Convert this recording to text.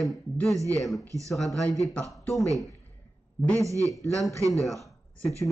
Deuxième qui sera drivé par Tomé Bézier, l'entraîneur. C'est une